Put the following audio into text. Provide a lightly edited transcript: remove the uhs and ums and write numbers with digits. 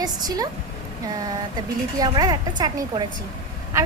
এসেছিলো, তা বিলিতি আমড়ার একটা চাটনি করেছি। আর।